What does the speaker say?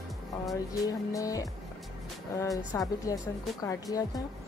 और ये हमने साबित लहसुन को काट लिया था।